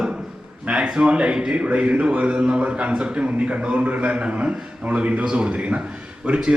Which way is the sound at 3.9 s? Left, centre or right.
Right.